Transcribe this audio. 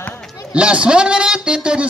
Last 1 minute and 30.